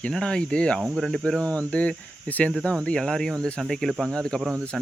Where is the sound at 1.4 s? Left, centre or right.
Centre.